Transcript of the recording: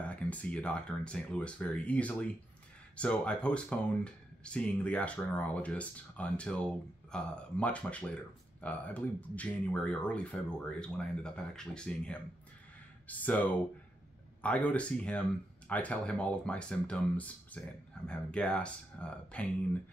Back and see a doctor in St. Louis very easily. So I postponed seeing the gastroenterologist until much, much later. I believe January or early February is when I ended up actually seeing him. So I go to see him. I tell him all of my symptoms, saying I'm having gas, pain.